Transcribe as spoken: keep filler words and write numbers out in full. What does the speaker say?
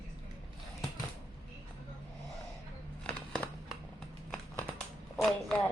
Ой, зараз.